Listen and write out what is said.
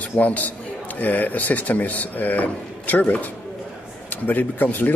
Once a system is turbid, but it becomes a little